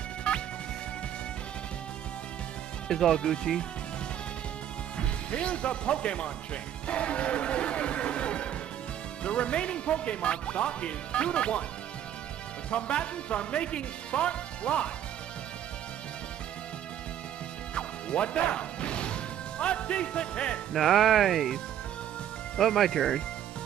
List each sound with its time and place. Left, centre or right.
2.9 s speech: centre
4.9 s speech: left
12.7 s speech: left
17.7 s music: left
20.7 s speech: centre
22.6 s speech: centre